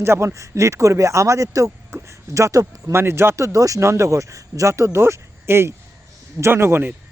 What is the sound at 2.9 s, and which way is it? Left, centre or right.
A man's voice, right.